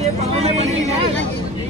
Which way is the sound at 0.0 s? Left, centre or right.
Centre.